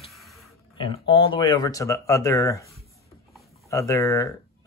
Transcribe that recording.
And all the way over to the other